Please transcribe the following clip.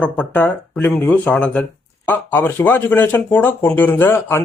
புறப்பட்ட film news Anandan. அவர் சிவாஜி கணேசன் கூட கொண்டிருந்த அந்த